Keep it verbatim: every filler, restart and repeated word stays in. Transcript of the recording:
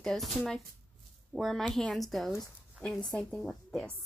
Goes to my where my hands goes, and same thing with this.